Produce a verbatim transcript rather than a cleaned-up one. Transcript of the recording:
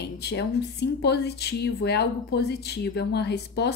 É um sim positivo, é algo positivo, é uma resposta.